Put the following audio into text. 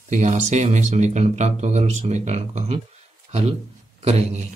तो यहाँ से हमें समीकरण प्राप्त होगा और उस समीकरण को हम हल करेंगे।